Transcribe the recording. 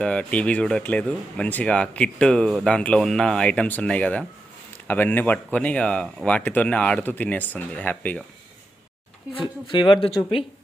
TV చూడట్లేదు, మంచిగా kit దాంట్లో ఉన్న ఐటమ్స్ ఉన్నాయి కదా అవన్నీ పట్టుకొని ఇక వాటితోనే ఆడుతూ తినేస్తుంది హ్యాపీగా. ఫీవర్ది చూపి.